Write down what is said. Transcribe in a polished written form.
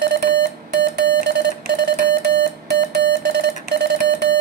(no speech)